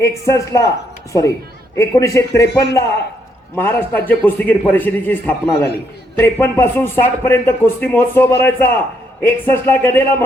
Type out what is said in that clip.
61ला, sorry, 1953ला Maharashtra राज्य कुस्तीगीर परिषदेची स्थापना झाली. 53 पासून 60 पर्यंत कुस्ती महोत्सव भरायचा. 61ला गदेला.